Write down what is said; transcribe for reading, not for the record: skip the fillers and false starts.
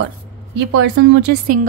ये पर्सन मुझे सिंगल।